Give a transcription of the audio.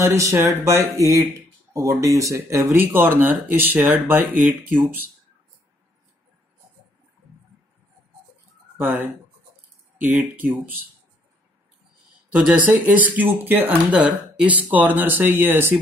Is shared by 8, what do you say? Every corner is shared by 8 cubes, by 8 cubes. तो जैसे इस cube के अंदर इस कॉर्नर से ये ऐसी।